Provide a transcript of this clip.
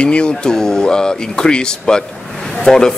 Continue to increase, but for the